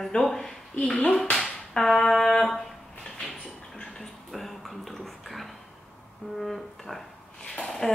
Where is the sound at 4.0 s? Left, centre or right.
Centre.